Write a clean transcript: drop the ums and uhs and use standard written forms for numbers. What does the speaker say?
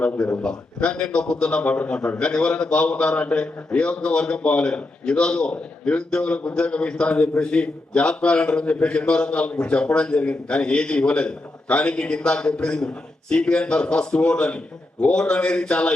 జరుగుతాం. కానీ నేను నొప్పుతున్నా బటర్ మాట్లాడు. కానీ ఎవరైనా బాగున్నారంటే ఏ ఒక్క వర్గం బాగలేదు. ఈరోజు నిరుద్యోగులకు ఉద్యోగం ఇస్తానని చెప్పేసి జాబ్ క్యాలెండర్ అని చెప్పేసి ఎన్నో రకాలు ఇప్పుడు చెప్పడం జరిగింది. కానీ ఏది ఇవ్వలేదు. కానీ మీకు ఇందాక చెప్పేది CBN for first vote అని. ఓట్ అనేది చాలా.